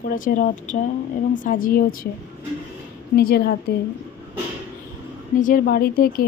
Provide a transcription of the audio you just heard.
করেছে রথটা এবং সাজিয়েওছে নিজের হাতে। নিজের বাড়ি থেকে।